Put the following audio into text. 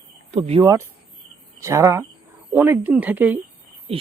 তো ভিউয়ার্স, যারা অনেক দিন থেকেই এই